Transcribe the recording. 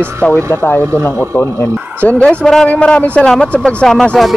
Tawid na tayo doon ng Oton. And so yun guys, maraming maraming salamat sa pagsama sa ating